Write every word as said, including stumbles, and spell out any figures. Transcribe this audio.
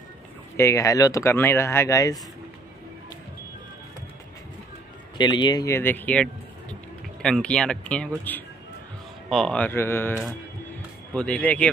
एक हेलो तो करना ही रहा है गाइस। चलिए ये देखिए टंकियाँ रखी हैं कुछ, और वो देखिए।